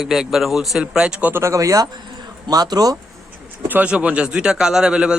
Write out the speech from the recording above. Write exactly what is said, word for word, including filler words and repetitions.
থাকবে একবারে wholesale price কত টাকা ভাইয়া? মাত্র ছয়শো পঞ্চাশ। দুইটা কালার অ্যাভেলেবেল।